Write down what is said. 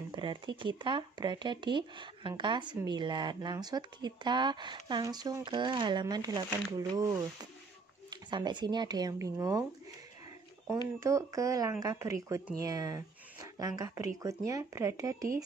Berarti kita berada di angka 9. Langsung kita langsung ke halaman 8 dulu. Sampai sini ada yang bingung? Untuk ke langkah berikutnya. Langkah berikutnya berada di